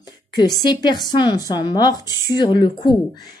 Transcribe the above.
Que ces personnes sont mortes sur le coup.